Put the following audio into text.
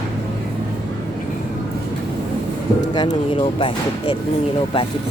ก็1 กิโล 81 1 กิโล80